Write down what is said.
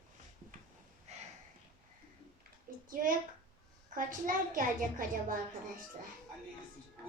Videoya kaç like gelecek acaba arkadaşlar?